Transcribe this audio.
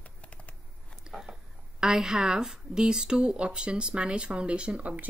I have these two options, manage foundation object.